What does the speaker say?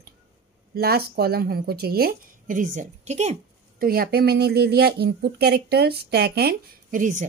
Last column हमको चाहिए result. ठीक है, तो यहाँ पे मैंने ले लिया input character, stack and result.